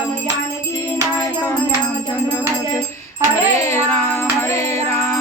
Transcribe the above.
जानकी नायकं रामचंद्र भजे. हरे राम हरे राम.